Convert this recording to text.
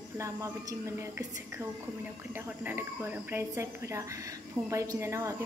अब्ला माबायदि मोनो गोसोखौ कमेन्टआव खोन्थाहरना लोगोफोर। ओमफ्राय जायफोरा फंबाय बिनानाव आगै।